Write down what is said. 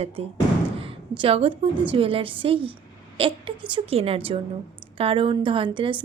জগৎবন্ধু জুয়েলার্সেই একটা কিছু কেনার জন্য, কারণ ধনতেরাস।